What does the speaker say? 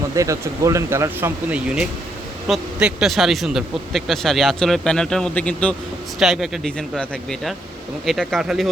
মধ্যে এটা হচ্ছে গোল্ডেন কালার, সম্পূর্ণ ইউনিক। প্রত্যেকটা শাড়ি সুন্দর, প্রত্যেকটা শাড়ি। আঁচলের প্যানেলটার মধ্যে কিন্তু স্ট্রাইপ একটা ডিজাইন করা থাকবে এটার, এবং এটা কাঠালি।